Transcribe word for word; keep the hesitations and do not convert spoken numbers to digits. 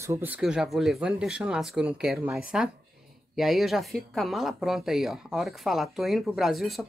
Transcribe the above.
Roupas que eu já vou levando e deixando lá as que eu não quero mais, sabe? E aí eu já fico com a mala pronta aí, ó. A hora que falar, tô indo pro Brasil, só